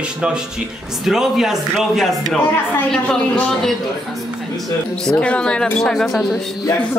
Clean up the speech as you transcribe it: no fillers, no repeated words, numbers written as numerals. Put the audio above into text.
Pomyślności. Zdrowia, zdrowia, zdrowia. Teraz najważniejsze. Wszystkiego najlepszego, tatuś.